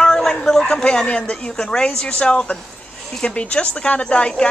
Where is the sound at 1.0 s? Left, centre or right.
Centre.